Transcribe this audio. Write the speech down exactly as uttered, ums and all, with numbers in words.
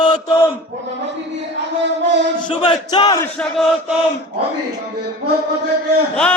স্বাগতম। প্রধান অতিথির আগমন। শুভেচ্ছার স্বাগতম। হবিগঞ্জের পক্ষ থেকে।